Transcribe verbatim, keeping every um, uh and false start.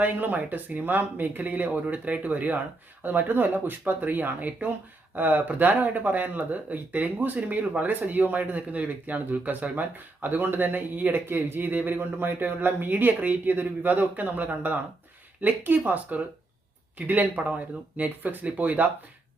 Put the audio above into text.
അഭിപ്രായങ്ങളുമായിട്ട് cinema മേഖലയിലെ ഓരോരുത്തരായിട്ട് വരികയാണ്. അത് മറ്റൊന്നുമല്ല, പുഷ്പ ത്രീ ആണ്. ഏറ്റവും ആ, പ്രധാനമായിട്ട് പറയാനുള്ളത്, ഈ തെലുങ്കു സിനിമയിൽ വളരെ സജീവമായിട്ട് നിൽക്കുന്ന ഒരു വ്യക്തിയാണ് ദുൽഖർ സൽമാൻ. അതുകൊണ്ട് തന്നെ ഈ ഇടയ്ക്ക് വിജയ് ദേവരകൊണ്ടുമായിട്ടുള്ള മീഡിയ ക്രിയേറ്റ് ചെയ്തൊരു വിവാദമൊക്കെ നമ്മൾ കണ്ടതാണ്. ലക്കി ഭാസ്കർ കിടിലൻ പടമായിരുന്നു. നെറ്റ്ഫ്ലിക്സിൽ ഇപ്പോൾ ഇതാ.